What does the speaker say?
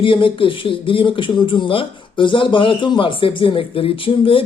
Bir yemek kaşığının ucunda özel baharatım var sebze yemekleri için ve